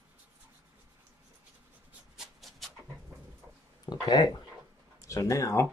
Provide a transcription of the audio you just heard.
Okay, so now